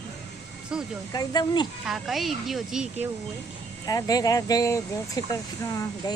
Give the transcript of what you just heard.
શું જોઈ? કહી દઉં ને? હા, કઈ દ્યો જી, કેવું હોય. રાધે રાધે, જય શ્રી કૃષ્ણ, જય.